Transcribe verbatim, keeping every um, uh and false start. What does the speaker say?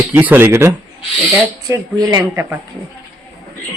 কি শালিক এটা? এটা হচ্ছে গুয়ে ল্যাংটা পাখি।